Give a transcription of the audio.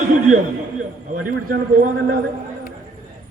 സൂചിയാവും. ആ വടി പിടിച്ചാണ് പോവാന്നല്ലാതെ.